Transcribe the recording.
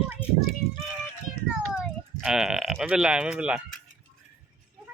อีกตัวนึงไม่ได้กินเลย เออไม่เป็นไรไม่เป็นไร